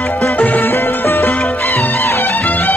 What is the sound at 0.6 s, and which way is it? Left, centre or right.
Music, left.